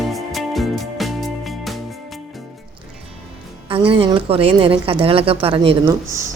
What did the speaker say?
അങ്ങനെ ഞങ്ങൾ കുറേ നേരം കഥകളൊക്കെ പറഞ്ഞിരുന്നു.